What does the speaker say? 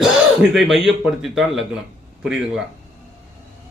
இதை மையப்படுத்தித்தான் லக்னம். புரியுதுங்களா?